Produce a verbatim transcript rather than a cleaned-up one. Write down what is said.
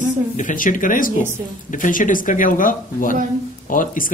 Differentiate करें इसको, Yes, sir. Differentiate इसका क्या होगा? वन, और इसका।